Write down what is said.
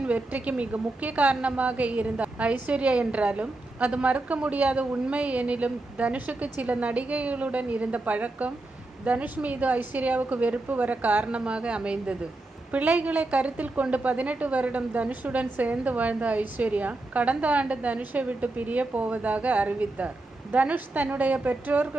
வெற்றிக்கு மிக முக்கிய காரணமாக இருந்த ஐஸ்வர்யா என்றாலும் அது மறுக்க முடியாத உண்மை எனிலும் தனுஷுக்கு சில நடிகைகளுடன் இருந்த பழக்கம் தனுஷ் மீது ஐஸ்வர்யாவுக்கு வெறுப்பு வர காரணமாக அமைந்தது. பிள்ளைகளை கருத்தில் கொண்டு 18 வருடம் தனுஷுடன் சேர்ந்து வாழ்ந்த ஐஸ்வர்யா கடந்த ஆண்டு தனுஷை விட்டு பிரிய போவதாக அறிவித்தார். தனுஷ் தன்னுடைய பெற்றோர்கள்.